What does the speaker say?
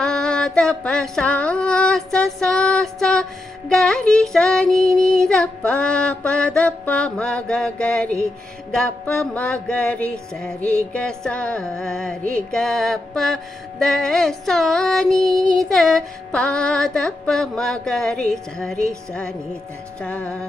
த ப சா ச சா ச கரி ச நி நி த ப ப த ப ம க கரி க ப ம கரி சரி க ச ரி க ப த ச நி த ப த ப ம கரி சரி ச நி த ச.